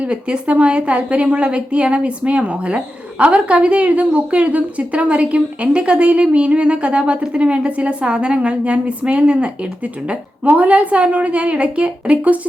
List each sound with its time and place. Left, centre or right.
0.0 s a woman's voice: right